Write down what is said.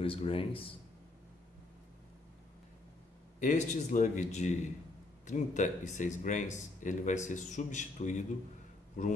Grains. Este slug de 36 grains, ele vai ser substituído por um